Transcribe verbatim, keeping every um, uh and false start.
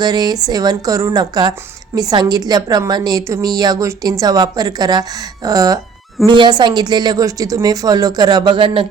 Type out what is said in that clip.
वगैरे सेवन करू नका. मी सांगितल्याप्रमाणे तुम्ही या गोष्टींचा वापर करा. मी या सांगितलेल्या गोष्टी तुम्ही फॉलो करा. बघा. नक्की.